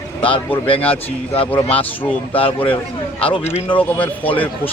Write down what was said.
তারপর ব্যাঙাচি, তারপরে মাশরুম, তারপরে আরও বিভিন্ন রকমের ফলের খোসা।